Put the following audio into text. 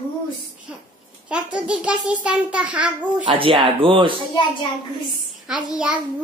Satu dikasih Tante Agus. Aji Agus. Iya, Aji Agus. Aji Agus.